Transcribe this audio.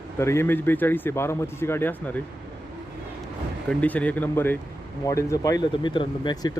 तर MH 42 आहे, बारामतीची गाडी असणार आहे. कंडिशन एक नंबर आहे. मॉडेल जर पाहिलं तर मित्रांनो, मॅक्सी.